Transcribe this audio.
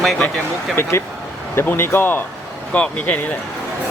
ไม่ก็เกมมุกใช่ไหม ปิดคลิป เดี๋ยวพรุ่งนี้ก็มีแค่นี้แหละ